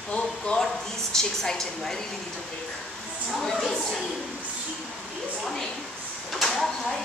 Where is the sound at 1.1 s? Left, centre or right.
Centre.